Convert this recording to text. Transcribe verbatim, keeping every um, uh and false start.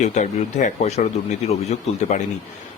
কেউ তার বিরুদ্ধে এক পয়সারও দুর্নীতির অভিযোগ তুলতে পারেনি।